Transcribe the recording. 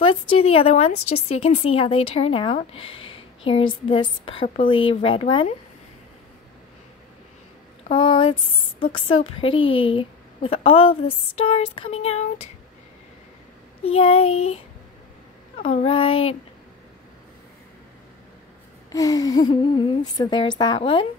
Let's do the other ones just so you can see how they turn out. Here's this purpley red one. Oh, it looks so pretty with all of the stars coming out. Yay. All right. So there's that one.